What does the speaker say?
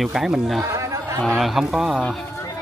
Nhiều cái mình không có.